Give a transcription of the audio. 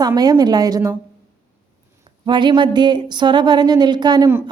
സമയമില്ലായിരുന്നു. വഴിമധ്യേ സൊറ പറഞ്ഞു നിൽക്കാനും.